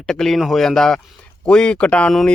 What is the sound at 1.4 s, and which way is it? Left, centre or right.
Speech, left.